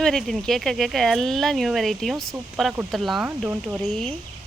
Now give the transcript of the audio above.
வெரைட்டின்னு கேட்க கேட்க எல்லா நியூ வெரைட்டியும் சூப்பராக கொடுத்துடலாம். Don't worry.